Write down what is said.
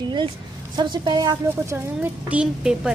Materials. सबसे पहले आप लोग को चाहिए होंगे 3 पेपर।